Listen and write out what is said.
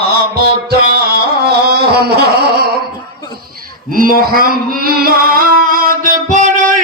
Mohammad.